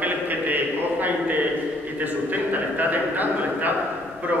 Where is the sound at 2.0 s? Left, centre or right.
Right.